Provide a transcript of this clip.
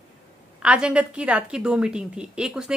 आज अंगद की रात की 2 मीटिंग थी। एक उसने